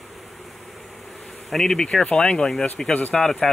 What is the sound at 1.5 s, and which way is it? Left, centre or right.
Speech, centre.